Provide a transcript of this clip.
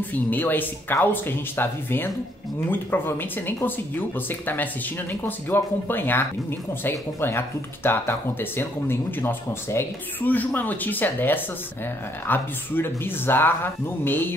Enfim, em meio a esse caos que a gente está vivendo, muito provavelmente você nem conseguiu, você que está me assistindo, nem conseguiu acompanhar, nem consegue acompanhar tudo que tá acontecendo, como nenhum de nós consegue. Surge uma notícia dessas, né, absurda, bizarra, no meio